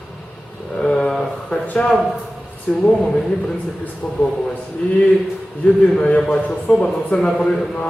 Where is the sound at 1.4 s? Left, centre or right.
Left.